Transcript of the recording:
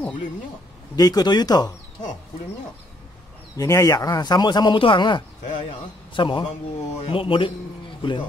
Boleh minyak. Dia ikut Toyota. Ha, boleh minyak. Yang ni ayak lah. Sama-sama motor hang lah. Saya ayak lah. Sama. Model boleh.